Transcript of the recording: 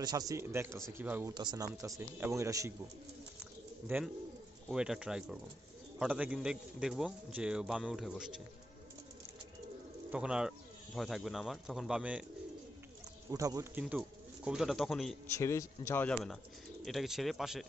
ছাড়ছি, দেখতেছে কীভাবে উঠতেছে নামতেছে, এবং এটা শিখবো। দেন ও এটা ট্রাই করবো। হঠাৎ একদিন দেখবো যে ও বামে উঠে বসছে, তখন আর ভয় থাকবে না আমার। তখন বামে উঠাবো, কিন্তু কবুতরটা তখনই ছেড়ে যাওয়া যাবে না, এটাকে ছেড়ে পাশে।